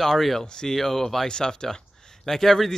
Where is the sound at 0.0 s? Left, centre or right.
Centre.